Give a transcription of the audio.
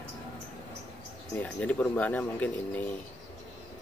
Ini ya, jadi perubahannya mungkin ini.